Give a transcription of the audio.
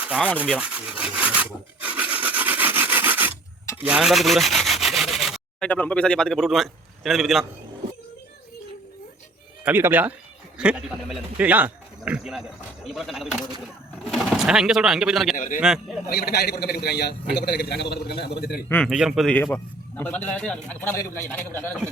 ஆமாம், முடியாதான். ஏன்டா தூரம் ரொம்ப பேசாதே, பார்த்துக்க போட்டு விட்டுருவேன். சின்ன தம்பி பற்றிலாம் கவி இருக்காப்லையா? ஏ ஏன்? ஆ, இங்கே சொல்கிறேன், இங்கே போய் தான் இருக்கேன். 5030 ஏப்பா.